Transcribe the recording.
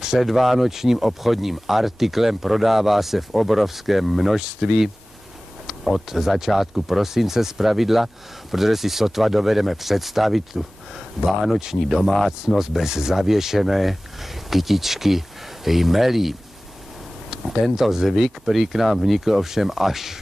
Předvánočním obchodním artiklem, prodává se v obrovském množství od začátku prosince zpravidla, protože si sotva dovedeme představit tu vánoční domácnost bez zavěšené kytičky jmelí. Tento zvyk prý k nám vnikl ovšem až